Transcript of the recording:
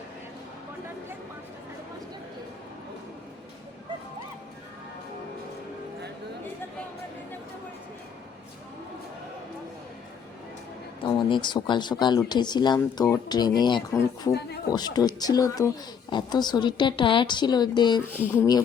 তো অনেক সকাল সকাল উঠেছিলাম, তো ট্রেনে এখন খুব কষ্ট হচ্ছিলো, তো এত শরীরটা টায়ার্ড ছিল যে ঘুমিয়ে।